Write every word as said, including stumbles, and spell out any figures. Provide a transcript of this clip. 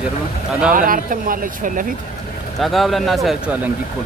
ጀርባ ጠጋ ብለን አራርትም አለች ፊት ለፊት። ጠጋ ብለን እናሳያችኋለን gecko።